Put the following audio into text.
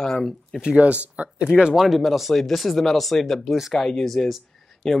If you guys want to do metal sleeve, this is the metal sleeve that Blue Sky uses. You know,